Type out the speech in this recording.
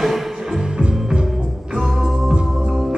No.